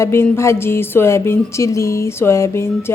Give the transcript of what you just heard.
Soybean भाजी, soybean chilli, सोयाबीनचे.